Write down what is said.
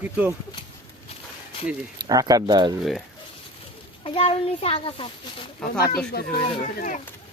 তো এই যে আকারটা আসবে। আরো নিচে আগাছ আসছে। 8-10 কেজি হয়ে যাবে।